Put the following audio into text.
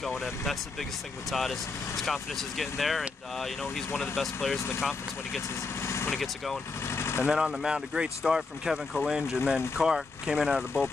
Going in. That's the biggest thing with Todd is his confidence is getting there, and you know, he's one of the best players in the conference when he gets it going. And then on the mound, a great start from Kevin Collinge, and then Carr came in out of the bullpen.